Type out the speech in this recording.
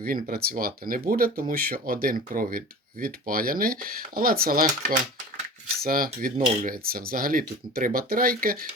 Він працювати не буде, тому що один провід відпаяний, але це легко все відновлюється. Взагалі тут три батарейки.